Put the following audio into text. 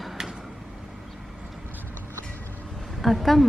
А там.